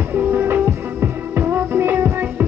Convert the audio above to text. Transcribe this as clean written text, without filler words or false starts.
Love me like.